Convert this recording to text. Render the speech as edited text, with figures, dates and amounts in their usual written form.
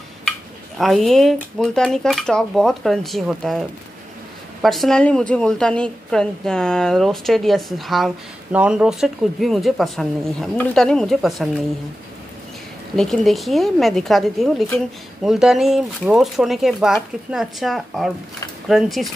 ये मुल्तानी का स्टॉक बहुत क्रंची होता है। पर्सनली मुझे मुल्तानी रोस्टेड या हाँ नॉन रोस्टेड कुछ भी मुझे पसंद नहीं है, मुल्तानी मुझे पसंद नहीं है। लेकिन देखिए मैं दिखा देती हूँ, लेकिन मुल्तानी रोस्ट होने के बाद कितना अच्छा और क्रंची।